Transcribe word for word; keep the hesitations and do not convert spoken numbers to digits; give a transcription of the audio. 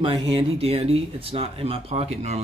My handy dandy, it's not in my pocket normally.